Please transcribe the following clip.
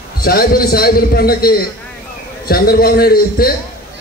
సాయిబుల పండగకి చంద్రబాబు నాయుడు ఇస్తే.